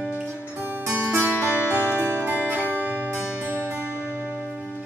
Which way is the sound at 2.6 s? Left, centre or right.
Left.